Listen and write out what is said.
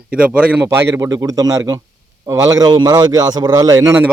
இதை பிறகு நம்ம பாக்கெட் போட்டு கொடுத்தோம்னா இருக்கும். வளர்க்குற மரவுக்கு ஆசைப்படுறாள் என்னென்ன.